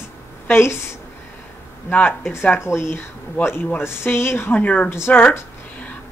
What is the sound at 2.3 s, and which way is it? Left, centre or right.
Speech, left.